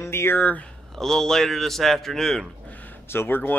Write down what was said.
Windier a little later this afternoon. So we're going